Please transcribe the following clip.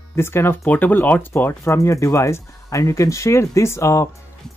This kind of portable hotspot from your device, and you can share this.